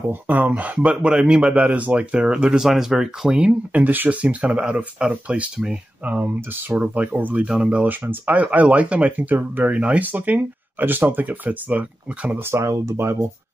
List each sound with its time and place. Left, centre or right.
0.1 s speech: right
0.7 s speech: centre
1.7 s speech: right
2.1 s speech: centre
3.3 s speech: right
6.0 s speech: right
7.4 s speech: centre
7.9 s speech: right
8.3 s speech: right
9.1 s speech: right
9.7 s speech: right
12.4 s speech: right